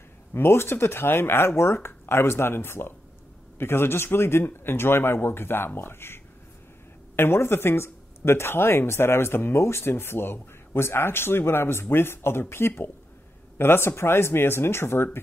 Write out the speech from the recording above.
Most of the time at work, I was not in flow because I just really didn't enjoy my work that much. And one of the times that I was the most in flow was actually when I was with other people. Now that surprised me as an introvert.